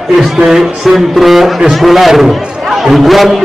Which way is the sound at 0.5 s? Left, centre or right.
Centre.